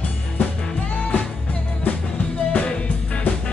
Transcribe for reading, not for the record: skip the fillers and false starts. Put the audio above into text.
Yeah, baby.